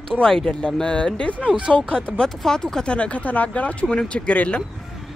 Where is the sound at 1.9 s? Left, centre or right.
Centre.